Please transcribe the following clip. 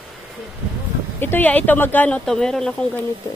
Ito ya, ito magkano to? Meron akong ganito.